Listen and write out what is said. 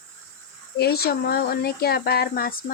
এই সময় অনেকে আবার মাছ।